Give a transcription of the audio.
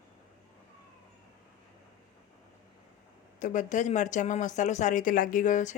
તો બધા જ મરચાંમાં મસાલો સારી રીતે લાગી ગયો છે.